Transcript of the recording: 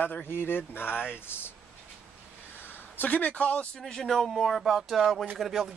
Leather heated, nice. So give me a call as soon as you know more about when you're going to be able to